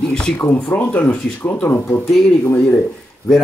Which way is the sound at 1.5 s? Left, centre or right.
Left.